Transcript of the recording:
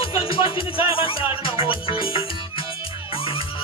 Nje bathini shaya kanjani mahosi.